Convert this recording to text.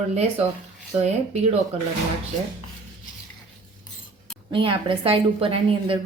લેશો તો એ પીળો કલર લાગશે. અહીંયા આપણે સાઈડ ઉપર આની અંદર.